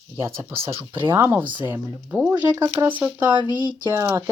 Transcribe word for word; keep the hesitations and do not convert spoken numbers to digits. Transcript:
Я це посажу прямо в землю. Боже, яка красота, Вітя!